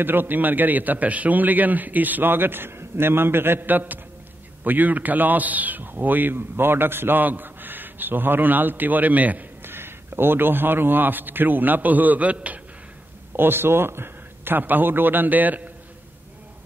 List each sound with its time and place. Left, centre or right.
0.0 s a man's voice: right
9.6 s a man's voice: right
13.4 s a man's voice: right